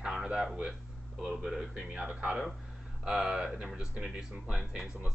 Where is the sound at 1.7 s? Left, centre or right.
Right.